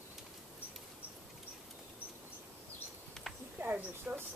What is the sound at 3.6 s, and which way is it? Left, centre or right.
Speech, right.